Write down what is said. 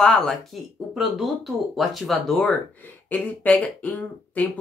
Fala que o produto, o ativador, ele pega em tempo.